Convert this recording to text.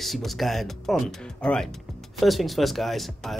See what's going on. All right, first things first, guys, I